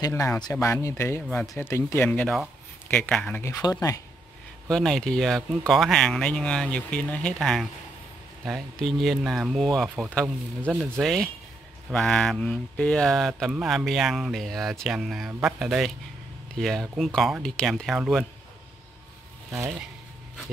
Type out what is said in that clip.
Thế nào sẽ bán như thế và sẽ tính tiền cái đó. Kể cả là cái phớt này. Phớt này thì cũng có hàng đấy nhưng nhiều khi nó hết hàng. Đấy, tuy nhiên là mua ở phổ thông thì nó rất là dễ. Và cái tấm amiăng để chèn bắt ở đây thì cũng có đi kèm theo luôn. Đấy.